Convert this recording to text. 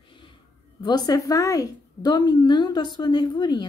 Você vai dominando a sua nervurinha.